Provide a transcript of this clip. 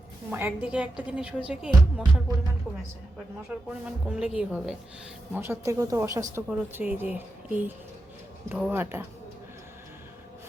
একদিকে একটা জিনিস হয়েছে কি, মশার পরিমাণ কমেছে, বাট মশার পরিমাণ কমলে কি হবে, মশার থেকেও তো অস্বাস্থ্যকর হচ্ছে এই যে এই ধোঁয়াটা।